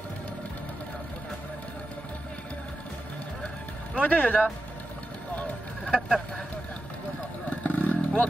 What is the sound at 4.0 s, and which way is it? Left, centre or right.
Speech, left.